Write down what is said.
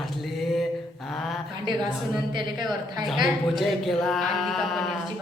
घासले हा. भांडे घासून आणि त्याला काही अर्थ आहे काय? झाडू पोछाही केला. आणली का पनीरची?